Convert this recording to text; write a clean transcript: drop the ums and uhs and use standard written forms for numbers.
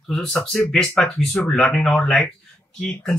तो जो सबसे बेस्ट बात we should learn in our life कि।